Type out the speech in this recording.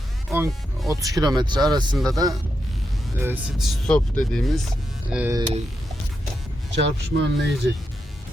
10-30 kilometre arasında da city stop dediğimiz çarpışma önleyici.